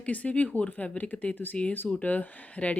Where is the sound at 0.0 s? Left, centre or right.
Left.